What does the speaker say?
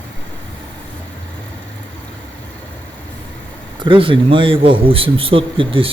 Крижень має вагу 750.